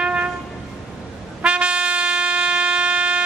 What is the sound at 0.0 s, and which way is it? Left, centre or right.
Music, right.